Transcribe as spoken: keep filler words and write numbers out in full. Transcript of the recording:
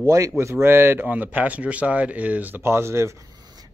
White with red on the passenger side is the positive.